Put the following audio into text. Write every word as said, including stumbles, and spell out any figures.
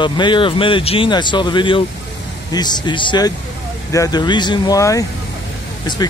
Mayor of Medellin, I saw the video. He, he said that the reason why is because